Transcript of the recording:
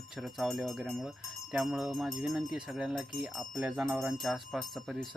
मच्छर चावले वगैरेमुळं. त्यामुळं माझी विनंती आहे सगळ्यांना की आपल्या जनावरांच्या आसपासचा परिसर.